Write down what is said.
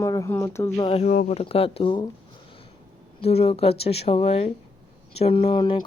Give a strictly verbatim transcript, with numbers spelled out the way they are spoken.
রহমতুল্লাহি ওয়া বারাকাতুহু। দূরের কাছে সবাই জন্য অনেক।